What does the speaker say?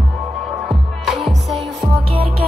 Then you say you forget again.